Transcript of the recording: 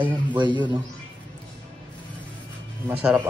Ayun, buhay yun, no? Masarap.